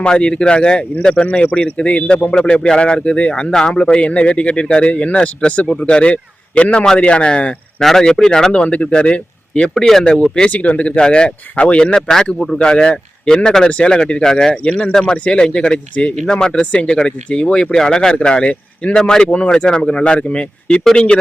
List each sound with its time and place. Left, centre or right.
0.0 s a man's voice: centre
7.8 s a man's voice: centre; by 11.9 s left
11.9 s speech: centre
12.5 s speech: left
13.7 s a man's voice: left
14.5 s a man's voice: left